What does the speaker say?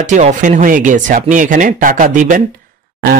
Open হয়ে গিয়েছে। আপনি এখানে টাকা দিবেন।